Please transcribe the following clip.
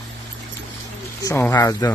Show them how it's done.